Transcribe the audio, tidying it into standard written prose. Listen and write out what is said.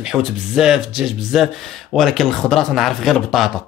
الحوت بزاف، الدجاج بزاف، ولكن الخضرة تنعرف غير البطاطا.